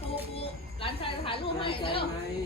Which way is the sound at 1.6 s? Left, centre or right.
Centre.